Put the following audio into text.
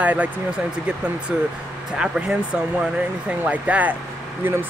Like, you know what I'm saying, to get them to apprehend someone or anything like that. You know what I'm